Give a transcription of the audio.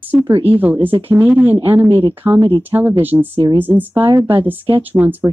Super Evil is a Canadian animated comedy television series inspired by the sketch Once Were.